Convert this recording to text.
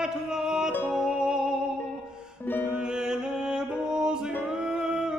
Éclatant, mais les beaux yeux.